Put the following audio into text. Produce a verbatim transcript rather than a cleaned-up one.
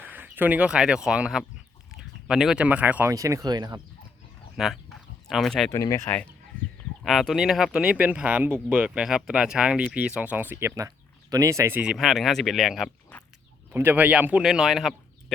ช่วงนี้ก็ขายแต่ของนะครับ วันนี้ก็จะมาขายของอีกเช่นเคยนะครับ นะ เอาไม่ใช่ตัวนี้ไม่ขาย อ่าตัวนี้นะครับตัวนี้เป็นผานบุกเบิกนะครับตราช้าง ดี พี สองสองสี่ เอฟ นะตัวนี้ใส่ สี่สิบห้าถึงห้าสิบเอ็ด แรงครับ ผมจะพยายามพูดน้อยๆนะครับ